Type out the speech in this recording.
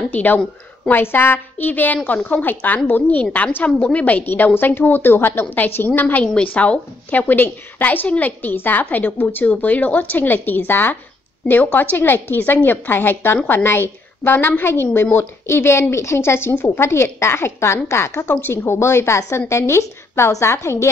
Tỷ đồng. Ngoài ra, EVN còn không hạch toán 4.847 tỷ đồng doanh thu từ hoạt động tài chính năm 2016. Theo quy định, lãi chênh lệch tỷ giá phải được bù trừ với lỗ chênh lệch tỷ giá. Nếu có chênh lệch thì doanh nghiệp phải hạch toán khoản này. Vào năm 2011, EVN bị Thanh tra Chính phủ phát hiện đã hạch toán cả các công trình hồ bơi và sân tennis vào giá thành điện.